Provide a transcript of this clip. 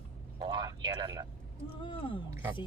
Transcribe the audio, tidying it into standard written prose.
พอแค่นั้นล่ะ ครับ